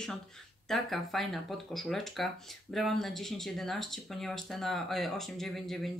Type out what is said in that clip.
Taka fajna podkoszuleczka. Brałam na 10-11, ponieważ cena 8,999.